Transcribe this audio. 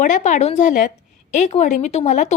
वड्या पाडून झाल्यात. एक वडी मी तुम्हाला.